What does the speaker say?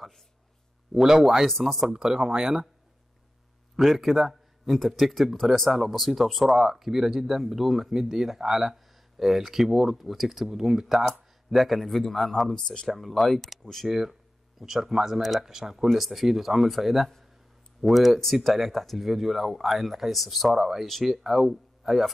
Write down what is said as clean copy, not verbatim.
ولو عايز تنسق بطريقة معينة غير كده، انت بتكتب بطريقة سهلة وبسيطة وبسرعة كبيرة جدا بدون ما تمد إيدك على ال keyboard وتكتب وتقوم بالتعب. ده كان الفيديو معانا النهارده، ما تنساش تعمل like و share وتشاركه مع زمايلك عشان الكل يستفيد وتعمل فائدة، وتسيب تعليقك تحت الفيديو لو عندك اي استفسار أو اي شيء أو اي أفكار.